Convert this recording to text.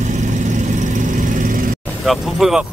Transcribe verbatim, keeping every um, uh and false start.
자, 부푸가.